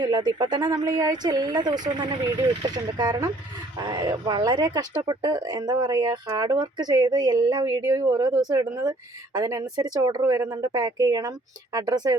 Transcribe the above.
ഇപ്പം തന്നെ നമ്മൾ ഈ ആഴ്ച എല്ലാ ദിവസവും തന്നെ വീഡിയോ ഇട്ടിട്ടുണ്ട്. കാരണം വളരെ കഷ്ടപ്പെട്ട്, എന്താ പറയുക, ഹാർഡ് വർക്ക് ചെയ്ത് എല്ലാ വീഡിയോയും ഓരോ ദിവസവും ഇടുന്നത്, അതിനനുസരിച്ച് ഓർഡർ വരുന്നുണ്ട്. പാക്ക് ചെയ്യണം, അഡ്രസ്സ്.